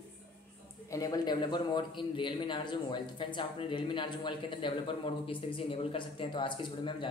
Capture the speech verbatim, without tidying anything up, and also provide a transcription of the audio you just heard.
Enable developer mode in Realme Narzo mobile. तो friends, आप अपने Realme Narzo mobile के अंदर डेवलपर मोड को किस तरीके से इनेबल कर सकते हैं, तो आज की इस वीडियो में हम।